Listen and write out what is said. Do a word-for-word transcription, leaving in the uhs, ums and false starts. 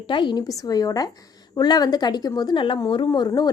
இனிப்பு சுவையோட உள்ளே வந்து கடிக்கும்போது நல்லா மொறு மொறுன்னு ஒரு.